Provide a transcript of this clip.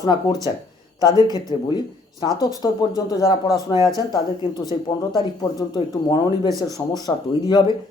করছেন তাদের ক্ষেত্রে বলি, স্নাতক স্তর পর্যন্ত যারা পড়াশোনায় আছেন তাদের কিন্তু সেই 15 তারিখ পর্যন্ত একটু মনোনিবেশের সমস্যা তৈরি হবে।